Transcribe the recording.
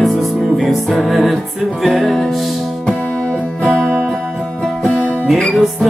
Jezus mówił sercem, wiesz. Nie.